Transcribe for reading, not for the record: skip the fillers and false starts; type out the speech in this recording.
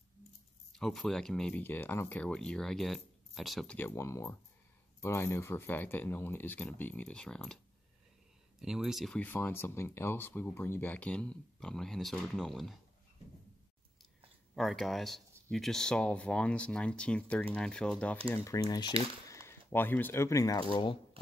Hopefully I can maybe get, I don't care what year I get, I just hope to get one more. But I know for a fact that Nolan is going to beat me this round. Anyways, if we find something else, we will bring you back in, but I'm going to hand this over to Nolan. Alright guys, you just saw Vaughn's 1939 Philadelphia in pretty nice shape. While he was opening that roll,